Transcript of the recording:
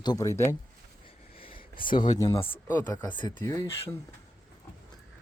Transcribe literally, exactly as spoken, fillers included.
Добрий день. Сьогодні у нас отака situation.